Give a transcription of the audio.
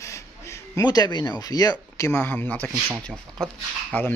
متابعينا اوفياء، كما هم نعطيكم échantillon فقط. هذا.